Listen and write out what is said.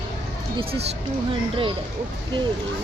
This is 200. Okay.